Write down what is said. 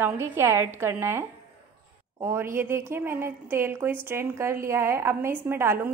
बताऊंगी क्या ऐड करना है। और ये देखिए मैंने तेल को स्ट्रेन कर लिया है। अब मैं इसमें डालूंगी।